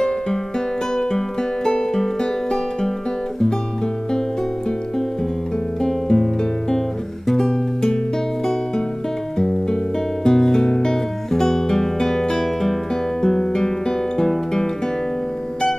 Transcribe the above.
(no speech)